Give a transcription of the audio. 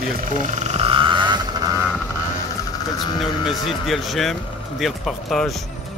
ديالكم. كنتمناو المزيد ديال j'aime، ديال partage.